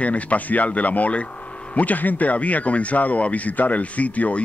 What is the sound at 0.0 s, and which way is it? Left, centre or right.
A man's voice, left.